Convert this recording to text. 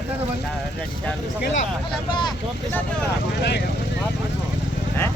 કેટલા?